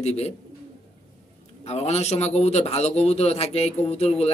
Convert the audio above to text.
দিবে। আবার অনেক সময় কবুতর ভালো কবুতরও থাকে, এই কবুতরগুলো।